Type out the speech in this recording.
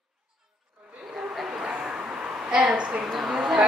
É, você tem que avisar.